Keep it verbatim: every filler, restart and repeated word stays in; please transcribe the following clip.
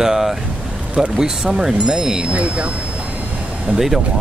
Uh, but we summer in Maine. There you go. And they don't.